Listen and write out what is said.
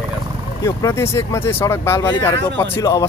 यो प्रदेश 1मा चाहिँ सडक बालबालिकाहरूको पछिल्लो अवस्था।